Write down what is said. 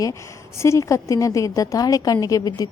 ಸಿರಿ ಕತ್ತಿನಲ್ಲಿ ಇದ್ದ ತಾಳಿ ಕಣ್ಣಿಗೆ ಬಿದ್ದಿತು.